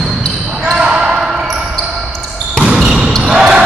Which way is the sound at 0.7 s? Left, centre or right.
Centre.